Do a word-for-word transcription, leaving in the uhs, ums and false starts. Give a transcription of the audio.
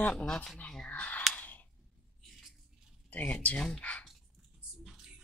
Yep, nothing here. Dang it, Jim.